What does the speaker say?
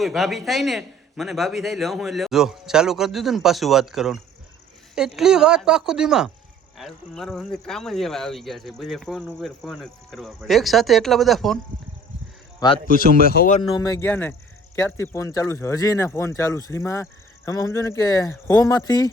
ભાભી થાય ને, મને ભાભી થાય એટલે હું એટલે જો ચાલુ કરી દીધું ને પાછું વાત કરવાનું, એટલી વાત પાકું ધીમા. આજ તો મારો અંદર કામ જ એવા આવી ગયા છે, બધે ફોન ઉપર ફોન જ કરવા પડે. એક સાથે એટલા બધા ફોન. વાત પૂછું ભાઈ, સવારનો અમે ગયા ને ક્યારથી ફોન ચાલુ છે, હજી એના ફોન ચાલુ છે. એમાં અમે સમજો ને કે હોમાંથી.